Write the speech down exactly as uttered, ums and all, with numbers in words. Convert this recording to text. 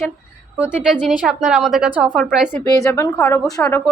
প্রতিটা জিনিস আপনারা আমাদের কাছে অফার প্রাইসে পেয়ে যাবেন। ঘরে বসে অর্ডার।